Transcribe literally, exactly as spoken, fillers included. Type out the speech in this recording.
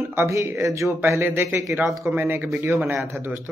अभी जो पहले देखे कि रात को मैंने एक वीडियो बनाया था दोस्तों।